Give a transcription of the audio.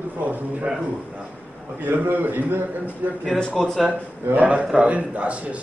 Vra, so ons nou cool. Ja. Okay, julle moet nou hemde insteek. Tenis Kotse. Ja. Jy wat trou. En Dassie is.